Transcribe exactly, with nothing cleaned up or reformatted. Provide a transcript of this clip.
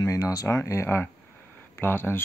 Minus r A R plus and.